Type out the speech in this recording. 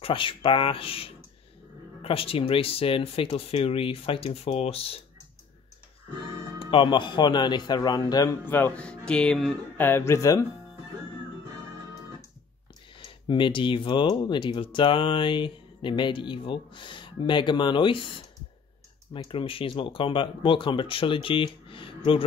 Crash Bash, Crash Team Racing, Fatal Fury, Fighting Force. O, mae hwnna'n eitha random, fel game rhythm. Medieval, Medieval 2, neu Medieval, Mega Man 8, Micro Machines, Mortal Kombat, Mortal Kombat Trilogy, Road.